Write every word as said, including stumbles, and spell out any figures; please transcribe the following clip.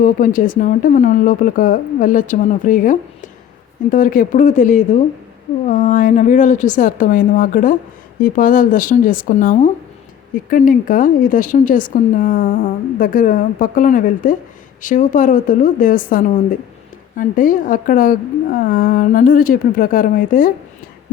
Open చేసినామంటే మనం లోపలికి వెళ్ళొచ్చు మనం ఫ్రీగా. ఇంతవరకు ఎప్పుడూ తెలియదు, ఆయన వీడియోలో చూసి అర్థమైంది మాకు కూడా. ఈ పాదాలు దర్శనం చేసుకున్నాము. ఇక్కడ ఇంకా ఈ దర్శనం చేసుకున్న దగ్గర పక్కలోనే వెళ్తే శివపార్వతులు దేవస్థానం ఉంది. అంటే అక్కడ నండూరి చెప్పిన ప్రకారం అయితే.